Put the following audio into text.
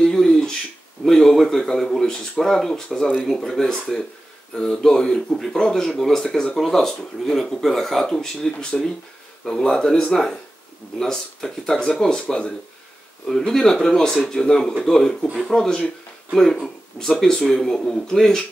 Юрійович, ми його викликали були в сільську раду, сказали йому принести договір куплі-продажу, бо в нас таке законодавство. Людина купила хату в селі, влада не знає. У нас так і так закон складений. Людина приносить нам договір куплі-продажі, ми записуємо у книжку.